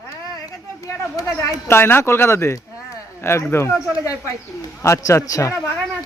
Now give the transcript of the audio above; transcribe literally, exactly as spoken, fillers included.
হ্যাঁ, এখান থেকে পেয়ারা বোঝা যায় তো। তাই না, কলকাতাতে? হ্যাঁ, একদম। চলে যায় পাইকারি। আচ্ছা আচ্ছা। পেয়ারা বাগান।